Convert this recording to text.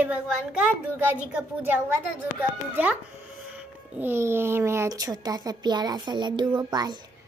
भगवान का दुर्गा जी का पूजा हुआ था, दुर्गा पूजा। ये है मेरा छोटा सा प्यारा सा लड्डू गोपाल।